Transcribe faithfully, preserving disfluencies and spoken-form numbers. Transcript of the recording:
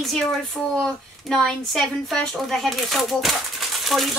zero four nine seven first, or the heavy assault ball poly.